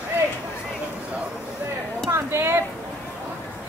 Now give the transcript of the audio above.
Come on, babe.